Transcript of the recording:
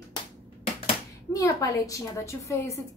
Minha paletinha da Too Faced.